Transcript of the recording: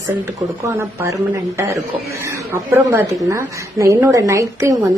Result கொடுக்கும், ஆனால் பர்மனெண்ட்டாக இருக்கும். அப்புறம் பார்த்தீங்கன்னா நான் என்னோட நைட் க்ரீம் வந்து